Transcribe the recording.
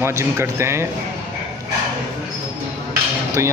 वहाँ जिम करते हैं। तो यहाँ।